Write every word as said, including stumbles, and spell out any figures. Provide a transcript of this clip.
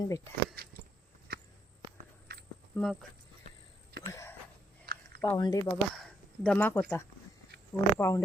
बेटा. मग पावंडे बाबा दमाक होता एवढे पावंडे.